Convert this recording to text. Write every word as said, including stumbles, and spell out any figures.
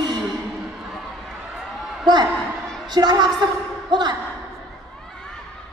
What? Should I have some? Hold on.